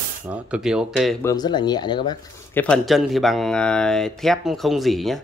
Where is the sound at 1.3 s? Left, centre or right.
Centre.